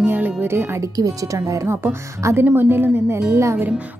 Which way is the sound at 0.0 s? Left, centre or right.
Right.